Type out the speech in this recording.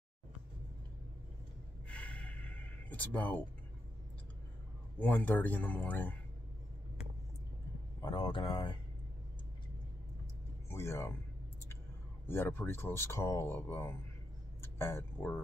It's about 1:30 in the morning. My dog and I, we got a pretty close call of at